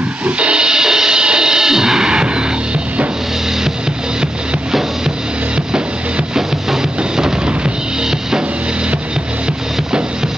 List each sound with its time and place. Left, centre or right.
0.2 s music: right
5.7 s drum kit: centre
7.0 s music: right